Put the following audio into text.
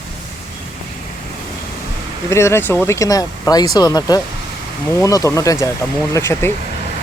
ഇവരിതിനെ ചോദിക്കുന്ന പ്രൈസ് വന്നിട്ട് 3.95 കേട്ടോ. 3 ലക്ഷത്തി.